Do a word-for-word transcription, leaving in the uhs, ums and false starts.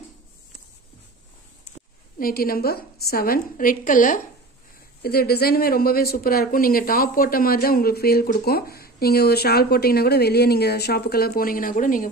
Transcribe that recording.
Nighty number seven, red colour. இது டிசைனுமே ரொம்பவே சூப்பராக இருக்கும். நீங்கள் டாப் போட்ட மாதிரி தான் உங்களுக்கு ஃபீல் கொடுக்கும். நீங்கள் ஒரு ஷால் போட்டிங்கன்னா கூட வெளியே நீங்கள் ஷாப்புக்கெல்லாம் போனீங்கன்னா கூட நீங்கள்.